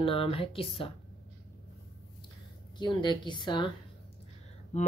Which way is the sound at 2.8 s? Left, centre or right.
Centre.